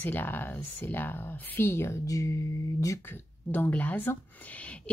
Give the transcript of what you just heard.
C'est la fille du duc d'Anglase.